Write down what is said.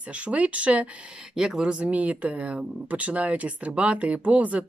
Швидше, як ви розумієте, починають і стрибати, і повзати.